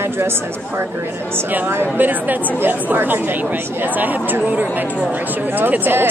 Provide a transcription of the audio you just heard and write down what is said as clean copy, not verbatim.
Address has Parker in it. So yeah, but that's the company, right? Yes, I have Joroto in my drawer. I show it to kids all the